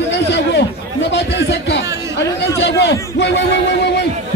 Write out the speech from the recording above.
Ɗan shago na ba ta isakka, alin ɗan shago, wai wai wai wai wai.